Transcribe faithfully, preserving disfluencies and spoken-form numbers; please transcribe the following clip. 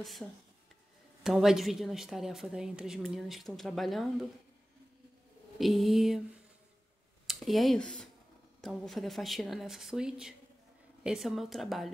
Então vai dividindo as tarefas aí entre as meninas que estão trabalhando. E, e é isso. Então vou fazer a faxina nessa suíte. Esse é o meu trabalho.